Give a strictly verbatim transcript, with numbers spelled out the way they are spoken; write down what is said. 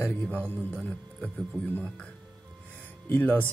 Gibi alnından öp, öpüp uyumak. İlla.